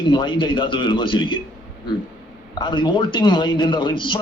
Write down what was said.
Mind ഇതിനകത്ത് വരുന്നത് ശരിക്കും. ആ റിവോൾട്ടിങ് മൈൻഡിന്റെ.